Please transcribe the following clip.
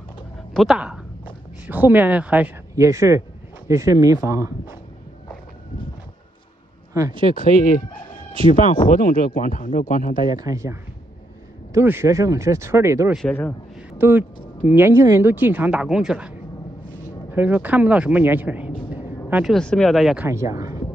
不大，后面还是也是民房。这可以举办活动。这个广场大家看一下，都是学生，这村里都是学生，都年轻人都进厂打工去了，所以说看不到什么年轻人。啊，这个寺庙大家看一下啊。